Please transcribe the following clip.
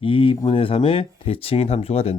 2분의 3의 대칭인 함수가 된다.